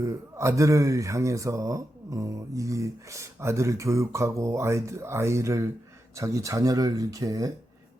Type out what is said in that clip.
아들을 향해서 이 아들을 교육하고 아이를 자기 자녀를 이렇게.